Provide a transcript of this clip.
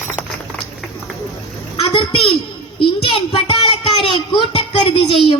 അതിർത്തിയിൽ ഇന്ത്യൻ പട്ടാളക്കാരെ കൂട്ടക്കരുതി ചെയ്യും.